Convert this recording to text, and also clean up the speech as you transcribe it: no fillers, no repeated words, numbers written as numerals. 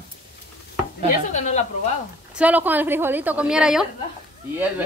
Y eso que no lo ha probado. Solo con el frijolito comiera yo. Y es